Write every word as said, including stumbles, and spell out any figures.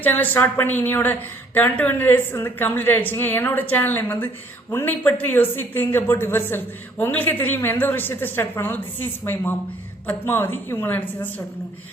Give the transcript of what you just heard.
Channel start பண்ணி இனியோட twenty one days வந்து complete ஆயிடுச்சுங்க. என்னோட சேனல் நேம் வந்து உன்னை பற்றி யோசி, think about your self. உங்களுக்கே தெரியும், எந்த ஒரு விஷயத்தை ஸ்டார்ட் பண்ணாலும் this is my mom Padmavathi, இவங்களை நினச்சி தான் ஸ்டார்ட் பண்ணுவோம்.